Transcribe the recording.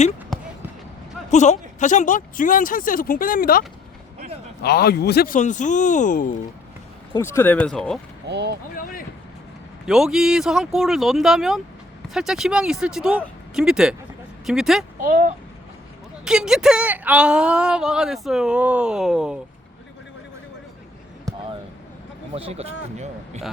보성 다시 한번 중요한 찬스에서 공 빼냅니다. 아, 요셉 선수 공 지켜내면서 여기서 한 골을 넣는다면 살짝 희망이 있을지도. 김기태, 김기태, 김기태! 아, 막아냈어요. 아, 한번 쉬니까 좋군요.